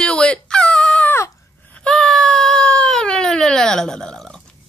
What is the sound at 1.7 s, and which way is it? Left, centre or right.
Baby cry, centre.